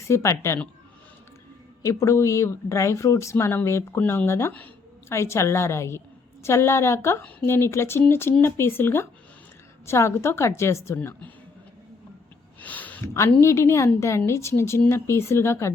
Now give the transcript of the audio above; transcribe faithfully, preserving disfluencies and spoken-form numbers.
Mixie పట్టాను. ఇప్పుడు ఈ డ్రై ఫ్రూట్స్ మనం వేపుకున్నాం కదా, అవి చల్లారాయి. చల్లారాక నేను ఇట్లా చిన్న చిన్న పీసులుగా చాకుతో కట్ చేస్తున్నా. అన్నిటినీ అంతే అండి, చిన్న చిన్న పీసులుగా కట్.